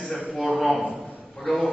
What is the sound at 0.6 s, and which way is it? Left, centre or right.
Speech, centre.